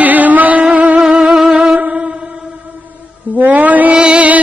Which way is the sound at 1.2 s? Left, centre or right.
Centre.